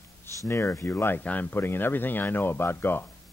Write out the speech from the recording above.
Sneer if you like. I'm putting in everything I know about golf.